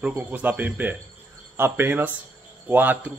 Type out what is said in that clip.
Para o concurso da PMPE? Apenas 4